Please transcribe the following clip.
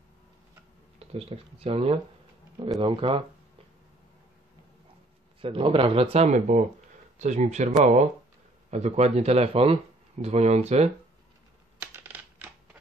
To też tak specjalnie. No wiadomka. Dobra, wracamy, bo coś mi przerwało. A dokładnie telefon dzwoniący.